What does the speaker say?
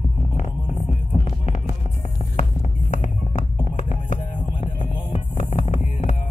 All my money flip, all my money blows. Yeah. All my diamonds shine, all my diamond modes. Yeah.